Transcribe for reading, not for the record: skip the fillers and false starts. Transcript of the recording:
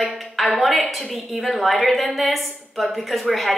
Like, I want it to be even lighter than this, but because we're heading